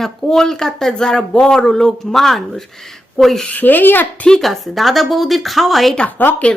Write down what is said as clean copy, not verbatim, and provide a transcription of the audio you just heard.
কলকাতায় যারা বড় লোক মানুষ কই সেই আর ঠিক আছে, দাদা বৌদির খাওয়া এটা হকের।